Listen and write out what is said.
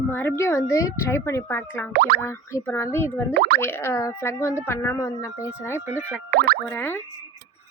மறுபடியும் வந்து ட்ரை பண்ணி பார்க்கலாம், ஓகேவா? இப்போ நான் வந்து இது வந்து ஃப்ளக் வந்து பண்ணாமல் வந்து நான் பேசுகிறேன். இப்போ வந்து ஃப்ளக் பண்ண போகிறேன்.